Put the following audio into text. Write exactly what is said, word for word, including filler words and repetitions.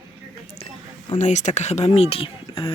Ona jest taka chyba midi.